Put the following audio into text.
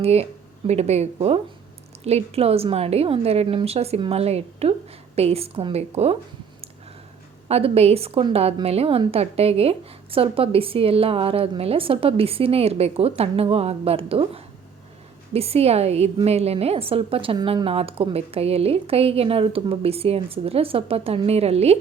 ಹಾಗೆ ಬಿಡಬೇಕು. Lid close ಮಾಡಿ ಒಂದೆರಡು ನಿಮಿಷ ಸಿಮ್ಮಲ್ಲೇ ಇಟ್ಟು ಬೇಯಿಸ್ಕೊಬೇಕು. ಅದು ಬೇಯಿಸ್ಕೊಂಡಾದಮೇಲೆ ಒಂದು ತಟ್ಟೆಗೆ ಸ್ವಲ್ಪ ಬಿಸಿ ಎಲ್ಲ ಆರಾದಮೇಲೆ, ಸ್ವಲ್ಪ ಬಿಸಿನೇ ಇರಬೇಕು, ತಣ್ಣಗೂ ಆಗಬಾರ್ದು. ಬಿಸಿ ಇದ್ಮೇಲೆ ಸ್ವಲ್ಪ ಚೆನ್ನಾಗಿ ನಾದ್ಕೊಬೇಕು ಕೈಯಲ್ಲಿ. ಕೈಗೆ ಏನಾದ್ರು ತುಂಬ ಬಿಸಿ ಅನಿಸಿದ್ರೆ ಸ್ವಲ್ಪ ತಣ್ಣೀರಲ್ಲಿ.